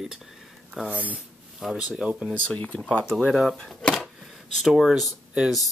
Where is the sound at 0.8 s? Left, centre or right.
Right.